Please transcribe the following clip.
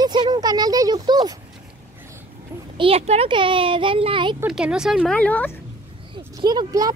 Hacer un canal de YouTube. Y espero que den like porque no son malos. Quiero plata.